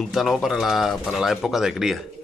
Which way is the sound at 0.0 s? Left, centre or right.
Centre.